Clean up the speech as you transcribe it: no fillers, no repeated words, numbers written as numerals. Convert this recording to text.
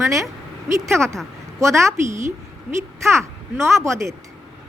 মানে মিথ্যা কথা। কদাপি মিথ্যা ন বদেত।